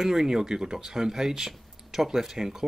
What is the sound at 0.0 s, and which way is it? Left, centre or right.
Speech, centre.